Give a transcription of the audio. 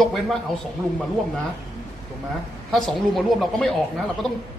ยกเว้นว่าเอาสองลุงมาร่วมนะถูกไหมถ้าสองลุงมาร่วมเราก็ไม่ออกนะ เราก็ต้อง